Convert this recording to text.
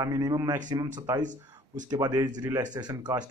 Minimum maximum 27। उसके बाद age relaxation cast.